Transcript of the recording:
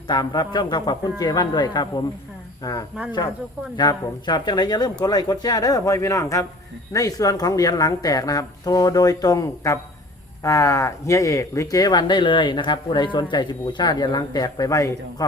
ตามรับชมครับขอบคุณเจวันด้วยครับผม ค่ะ มัน ชอบ ทุกคน ครับผมชอบจังไหนอย่าลืมกดไลค์กดแชร์เด้อพ่อพี่น้องครับ ในส่วนของเหรียญหลังแตกนะครับ โทรโดยตรงกับเฮียเอกหรือเจวันได้เลยนะครับ ผู้ใดสนใจจะบูชาเหรียญหลังแตกไปไว้ครอบ